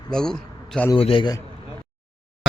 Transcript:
बघू चालू होते काय.